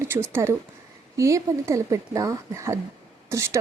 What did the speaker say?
చూస్తారు. ఏ పని తలపెట్టినా అదృష్టం.